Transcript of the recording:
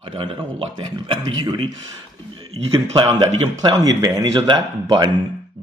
I don't at all like the ambiguity. You can play on that. You can play on the advantage of that by